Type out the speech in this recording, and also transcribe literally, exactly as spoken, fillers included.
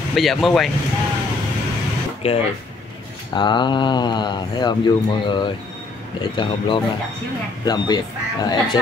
Bây giờ mới quay. Ok. Đó, thấy không vui mọi người. Để cho Hồng Loan làm việc. À, em sẽ.